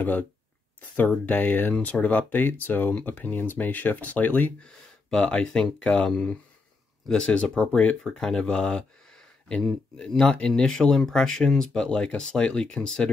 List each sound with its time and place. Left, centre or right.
0.7 s speech: left
4.6 s speech: centre
8.0 s speech: centre